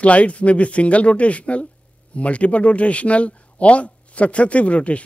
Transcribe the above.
Slides may be single rotational, multiple rotational or successive rotational.